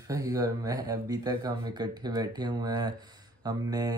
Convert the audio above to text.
भाई और मैं अभी तक हम इकट्ठे बैठे हुए हैं। हमने।